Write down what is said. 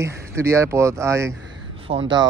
To the airport, I found out.